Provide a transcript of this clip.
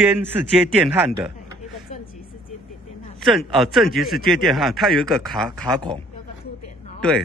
边是接电焊的。一个正极是接电焊。正极是接电焊，它有一个卡孔。有个凸点。对。